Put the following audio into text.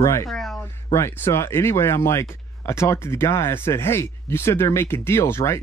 Crowd. Right. So anyway, I'm like, I talked to the guy. I said, hey, you said they're making deals, right?